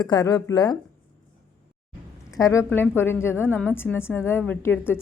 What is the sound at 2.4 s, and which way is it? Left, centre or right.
Speech, centre.